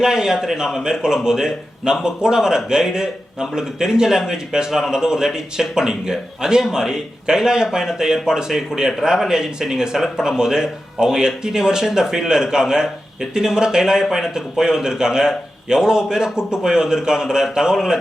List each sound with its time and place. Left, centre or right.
0.0 s a man's voice: centre